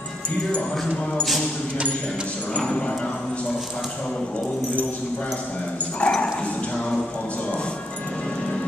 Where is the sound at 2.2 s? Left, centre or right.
Left.